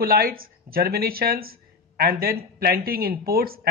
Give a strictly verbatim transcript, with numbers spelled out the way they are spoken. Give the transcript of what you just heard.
Germinations and then planting in pots.